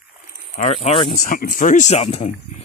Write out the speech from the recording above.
I reckon something threw something.